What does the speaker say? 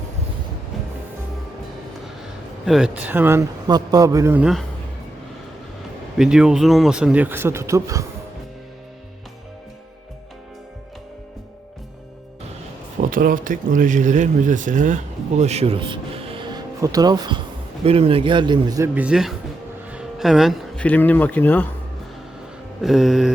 Evet, hemen matbaa bölümünü video uzun olmasın diye kısa tutup Fotoğraf Teknolojileri Müzesi'ne ulaşıyoruz. Fotoğraf bölümüne geldiğimizde bizi hemen filmli makine.